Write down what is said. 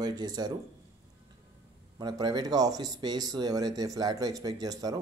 Provide చేశారు. మనకు ప్రైవేట్గా ఆఫీస్ స్పేస్ ఎవరైతే ఫ్లాట్లో ఎక్స్పెక్ట్ చేస్తారో.